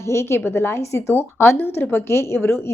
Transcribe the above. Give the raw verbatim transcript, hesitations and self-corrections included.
ಹೇಗೆ ಬದಲಾಯಿಸಿತು ಅನ್ನೋದರ ಬಗ್ಗೆ ಇವರು.